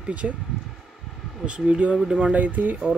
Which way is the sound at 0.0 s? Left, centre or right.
Right.